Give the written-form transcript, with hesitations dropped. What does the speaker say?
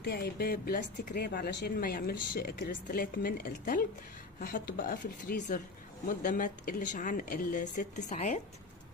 بتاعي ب plastic wrap علشان ما يعملش كريستالات من التلج. هحطه بقى في الفريزر مدة ما تقلش عن ال6 ساعات.